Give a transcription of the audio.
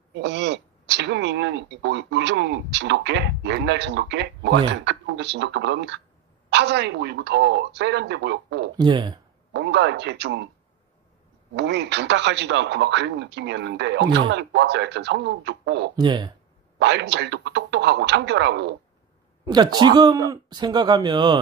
이 지금 있는 뭐 요즘 진돗개, 옛날 진돗개, 뭐 하여튼 그 정도 진돗개보다는 화사해 보이고 더 세련돼 보였고 예. 뭔가 이렇게 좀 몸이 둔탁하지도 않고 막 그런 느낌이었는데 엄청나게 좋았어요. 하여튼 성능도 좋고 예. 말도 잘 듣고 똑똑하고 청결하고. 그러니까 지금 생각하면.